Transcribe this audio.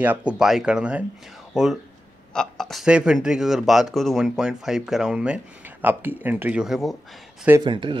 आपको बाय करना है। और सेफ एंट्री की अगर बात करो तो 1.5 के अराउंड में आपकी एंट्री जो है वो सेफ एंट्री।